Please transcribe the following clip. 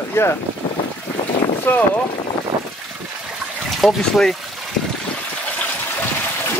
Yeah. So, obviously,